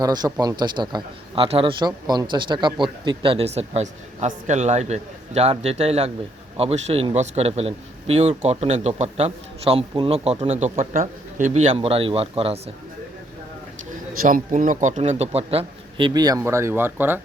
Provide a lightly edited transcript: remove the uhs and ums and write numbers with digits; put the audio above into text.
1850 টাকা, 1850 টাকা প্রত্যেকটা ড্রেসের প্রাইস। আজকের লাইভে যার যেটাই লাগবে অবশ্যই ইনবক্স করে ফেলেন। পিওর কটনের দোপাট্টা, সম্পূর্ণ কটনের দোপাট্টা, heavy embroidery work করা আছে। সম্পূর্ণ কটনের দোপাট্টা, heavy embroidery work করা।